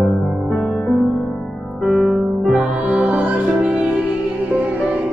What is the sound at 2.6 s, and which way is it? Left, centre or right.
Music, right.